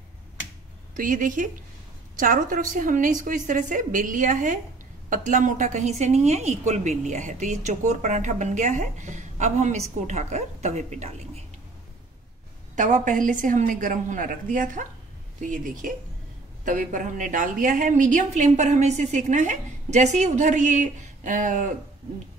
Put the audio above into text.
तो ये देखिए चारों तरफ से हमने इसको इस तरह से बेल लिया है, पतला मोटा कहीं से नहीं है, इक्वल बेल लिया है। तो ये चौकोर पराठा बन गया है। अब हम इसको उठाकर तवे पे डालेंगे। तवा पहले से हमने गर्म होना रख दिया था, तो ये देखिए तवे पर हमने डाल दिया है। मीडियम फ्लेम पर हमें इसे सेकना है। जैसे ही उधर ये